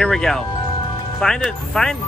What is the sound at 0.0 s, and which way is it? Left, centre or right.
Speech, centre.